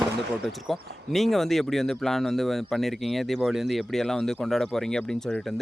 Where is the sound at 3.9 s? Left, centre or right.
Centre.